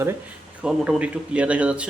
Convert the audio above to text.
এখন মোটামুটি একটু ক্লিয়ার দেখা যাচ্ছে।